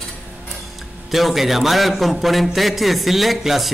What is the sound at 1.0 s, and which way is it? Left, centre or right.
Speech, centre.